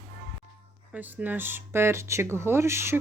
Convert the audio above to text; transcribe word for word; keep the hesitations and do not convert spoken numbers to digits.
Ось наш перчик горщик.